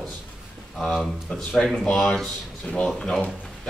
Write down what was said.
But the sphagnum bogs, I said, well, you know,